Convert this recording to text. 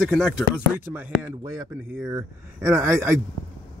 The connector. I was reaching my hand way up in here, and I